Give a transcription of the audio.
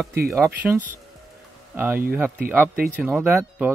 The options, you have the updates and all that, but